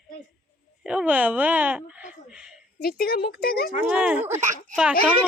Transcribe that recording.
ও বাবা। দিক থেকে মুখ থেকে। হ্যাঁ, পাকা।